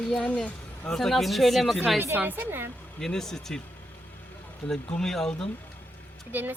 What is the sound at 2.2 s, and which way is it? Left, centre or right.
Speech, right.